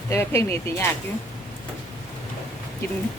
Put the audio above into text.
แต่ว่าเพลงนี้สิยากอยู่ กิน